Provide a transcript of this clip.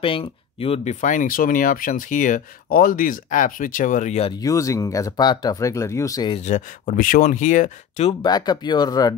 You would be finding so many options here. All these apps, whichever you are using as a part of regular usage, would be shown here. To back up your